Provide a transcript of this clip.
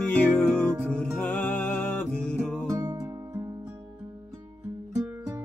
You could have it all.